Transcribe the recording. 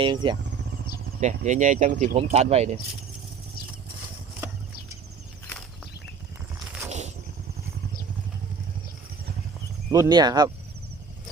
จังซี่ เนี่ยใหญ่ๆจังที่ผมตัดไว้เนี่ย รุ่นเนี่ยครับ